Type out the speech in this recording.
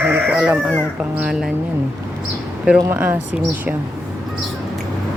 Hindi ko alam anong pangalan yan eh. Pero maasim siya.